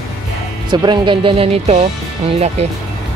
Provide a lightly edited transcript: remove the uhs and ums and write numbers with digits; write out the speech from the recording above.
Sobrang ganda na nito. Ang laki.